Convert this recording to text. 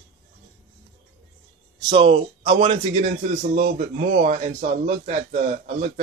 So I wanted to get into this a little bit more, and so I looked at the